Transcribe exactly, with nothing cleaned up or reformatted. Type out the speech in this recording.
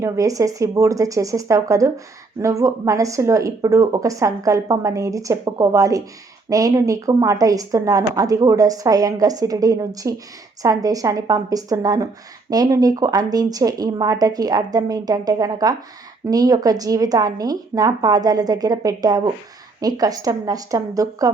నువ్వు వేసేసి బూడిద చేసేస్తావు కదూ. నువ్వు మనసులో ఇప్పుడు ఒక సంకల్పం అనేది చెప్పుకోవాలి. నేను నీకు మాట ఇస్తున్నాను, అది కూడా స్వయంగా షిరిడి నుంచి సందేశాన్ని పంపిస్తున్నాను. నేను నీకు అందించే ఈ మాటకి అర్థం ఏంటంటే కనుక, నీ యొక్క జీవితాన్ని నా పాదాల దగ్గర పెట్టావు. నీ కష్టం, నష్టం, దుఃఖం.